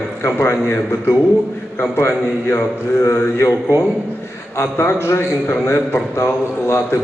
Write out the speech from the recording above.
Компания БТУ, компания Еокон, а также интернет-портал Латте.